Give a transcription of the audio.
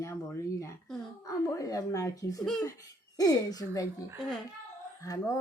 না বলি না, আমি বললাম না কিছু। এসে দেখি। আগো।